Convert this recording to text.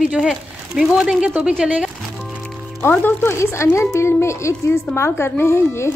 भी जो है भिगो देंगे तो भी चलेगा। और दोस्तों इस अनियन पील में एक चीज़ इस्तेमाल करने हैं, ये।